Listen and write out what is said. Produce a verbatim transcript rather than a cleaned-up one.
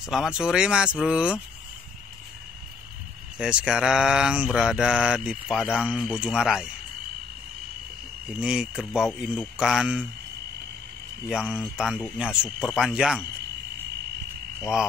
Selamat sore Mas Bro. Saya sekarang berada di Padang Bojong Arai. Ini kerbau indukan yang tanduknya super panjang. Wow.